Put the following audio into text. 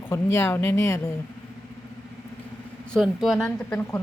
ขนยาวแน่ๆเลย ส่วนตัวนั้นจะเป็นขน